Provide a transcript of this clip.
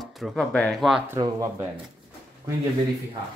Va bene, 4 va bene. Quindi è verificato.